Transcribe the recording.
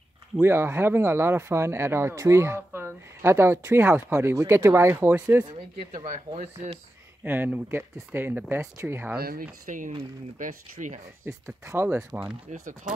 We are having a lot of fun at our treehouse party. We get to ride horses. And we get to ride horses. And we get to stay in the best treehouse. And we stay in the best treehouse. It's the tallest one. It's the tallest.